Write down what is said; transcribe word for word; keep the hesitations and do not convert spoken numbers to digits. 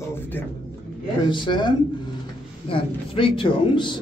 Of the prison, then three tombs.